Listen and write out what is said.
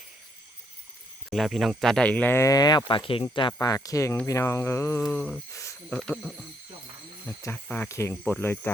แล้วพี่น้องจ้า ได้อีกแล้ว ปลาเข็งจ้า ปลาเข็งพี่น้องเอ้ย นะจ๊ะ ปลาเข็งปลดเลยจ้า